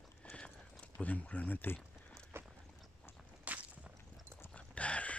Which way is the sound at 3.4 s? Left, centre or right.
Right.